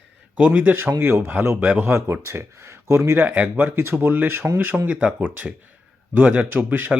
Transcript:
কর্মীদের সঙ্গেও ভালো ব্যবহার করছে। কর্মীরা একবার কিছু বললে সঙ্গে সঙ্গে তা করছে। 2024 সালে।